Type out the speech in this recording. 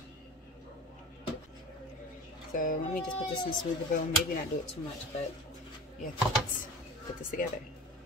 So let me just put this in smoothie bowl. Maybe not do it too much, but yeah, let's put this together.